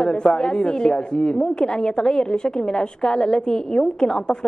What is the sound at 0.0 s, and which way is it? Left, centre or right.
A man's voice, left.